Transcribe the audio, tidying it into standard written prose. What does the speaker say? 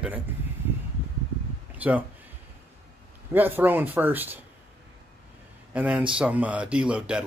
In it. So we got throwing first, and then some deload deadlift.